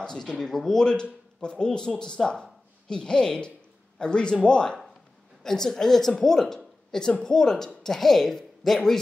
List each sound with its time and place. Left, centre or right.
0.0 s a woman's voice: centre